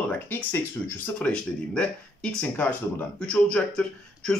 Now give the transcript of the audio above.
Olarak x eksi 3'ü 0'a eşitlediğimde x'in karşılığı buradan 3 olacaktır.